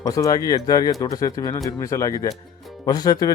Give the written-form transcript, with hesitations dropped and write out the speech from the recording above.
ಹೊಸದಾಗಿ ಹೆದ್ದಾರಿಯ ದೊಡ್ಡ ಸೇತುವೆಯನ್ನು ನಿರ್ಮಿಸಲಾಗಿದೆ. ಹೊಸ ಸೇತುವೆ.